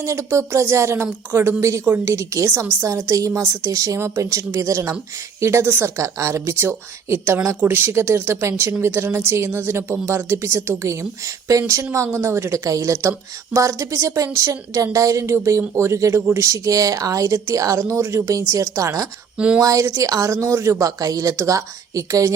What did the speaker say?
തെരഞ്ഞെടുപ്പ് പ്രചാരണം കൊടുമ്പിരി കൊണ്ടിരിക്കെ സംസ്ഥാനത്ത് ഈ മാസത്തെ ക്ഷേമ പെൻഷൻ വിതരണം ഇടത് സർക്കാർ ആരംഭിച്ചു. ഇത്തവണ കുടിശ്ശിക തീർത്ത് പെൻഷൻ വിതരണം ചെയ്യുന്നതിനൊപ്പം വർദ്ധിപ്പിച്ച തുകയും പെൻഷൻ വാങ്ങുന്നവരുടെ കയ്യിലെത്തും. വർദ്ധിപ്പിച്ച പെൻഷൻ 2000 രൂപയും ഒരു ഗഡു കുടിശ്ശികയായ 1600 രൂപയും ചേർത്താണ് 3600 രൂപ കയ്യിലെത്തുക. ഇക്കഴിഞ്ഞ